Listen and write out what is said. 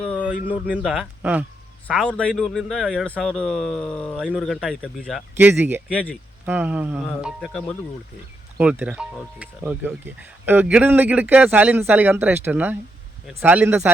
200ನಿಂದ 1500ರಿಂದ 2500 ಗಂಟೆ ಐತೆ ಬೀಜ. ಕೆಜಿಗೆ? ಕೆಜಿ. ಹಾಂ ಹಾಂ ಹಾಂ ತಕೊಂಬಂದು ಉಳ್ತೀವಿ. ಉಳ್ತೀರಾ? ಉಳ್ತೀವಿ sir. Okay okay ಗಿಡದಿಂದ ಗಿಡಕ್ಕೆ, ಸಾಲಿಂದ ಸಾಲಿಗೆ ಅಂತರ ಎಷ್ಟಣ್ಣ? ಸಾಲಿಂದ.